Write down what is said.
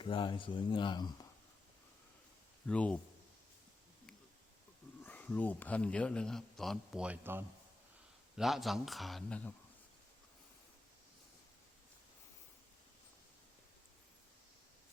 ลายสวยงาม รูปท่านเยอะเลยครับ ตอนป่วยตอน ละสังขารนะครับ